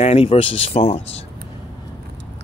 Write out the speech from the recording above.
Manny versus Fonz.